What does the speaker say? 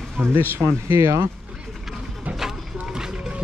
And this one here.